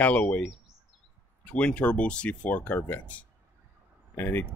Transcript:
Callaway twin turbo C4 Corvette, and it